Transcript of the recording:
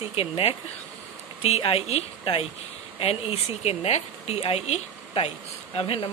K neck, TIE tie, NEC K neck, TIE tie. अब है।